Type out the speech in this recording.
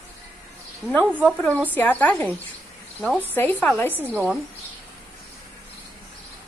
Não vou pronunciar, tá, gente? Não sei falar esses nomes.